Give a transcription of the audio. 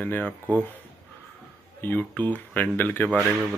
मैंने आपको YouTube handle के बारे में।